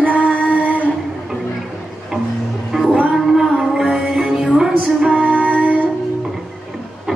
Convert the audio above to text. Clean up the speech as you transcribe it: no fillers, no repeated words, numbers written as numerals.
One more word and you won't survive.